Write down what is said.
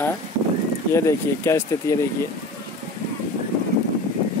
ये देखिए क्या स्थिति है, देखिए।